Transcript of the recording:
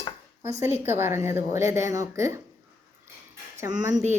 ഫസലിക്ക പറഞ്ഞതുപോലെ ഇതേ നോക്ക്, ചമ്മന്തി.